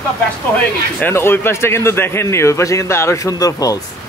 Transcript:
ব্যস্ত হয়ে গেছি। এখন ওই পাশটা কিন্তু দেখেননি, ওই পাশে কিন্তু আরো সুন্দর ফলস।